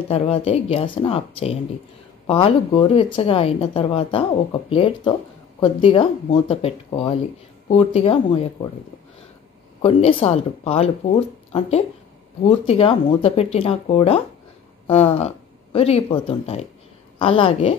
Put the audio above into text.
తర్వాతే గ్యాస్ను ఆఫ్ చేయండి. పాలు గోరువెచ్చగా అయిన తర్వాత ఒక ప్లేట్తో కొద్దిగా మూత పెట్టుకోవాలి, పూర్తిగా మూయకూడదు. కొన్నిసార్లు పాలు పూర్తిగా మూత పెట్టినా కూడా విరిగిపోతుంటాయి. అలాగే.